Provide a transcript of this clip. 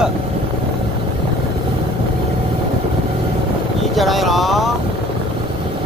いいんじゃないの。